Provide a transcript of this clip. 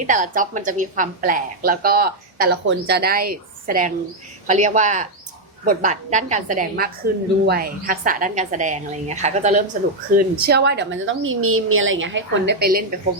แต่ละ job มันจะมีความแปลก แล้วก็แต่ละคนจะได้แสดงเขาเรียกว่า บทบาทด้านการแสดงมากขึ้นด้วย ทักษะด้านการแสดงอะไรอย่างเงี้ยค่ะ ก็จะเริ่มสนุกขึ้น เชื่อว่าเดี๋ยวมันจะต้องมีมีมมีอะไรอย่างเงี้ยให้คนได้ไปเล่นไป cover.